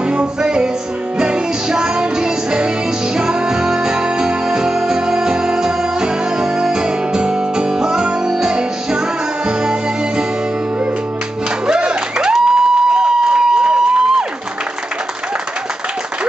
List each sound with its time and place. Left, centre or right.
0.0 s music: right
11.6 s music: centre
12.3 s a sound: centre